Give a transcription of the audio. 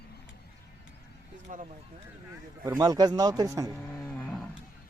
तेच मला माहित नाही. बरं, मालकाचं नाव तरी सांगा.